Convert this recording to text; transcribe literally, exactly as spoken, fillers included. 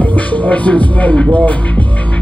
That shit's nutty, bro.